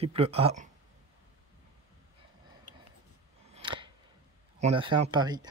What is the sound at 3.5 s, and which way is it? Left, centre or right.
Scissors, centre.